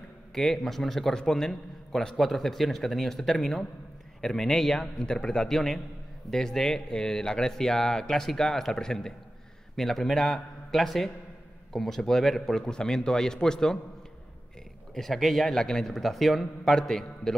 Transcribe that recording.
que más o menos se corresponden con las cuatro acepciones que ha tenido este término, hermeneia, interpretatione, desde la Grecia clásica hasta el presente. Bien, la primera clase, como se puede ver por el cruzamiento ahí expuesto, es aquella en la que la interpretación parte